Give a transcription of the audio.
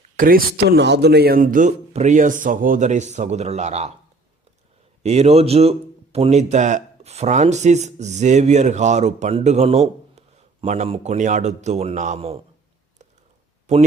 క్రీస్తు నాథునియందు ప్రియ సహోదరి సహోదరులారా, ఈరోజు పునీత ఫ్రాన్సిస్ జేవియర్ గారు పండుగను మనం కొనియాడుతూ ఉన్నాము.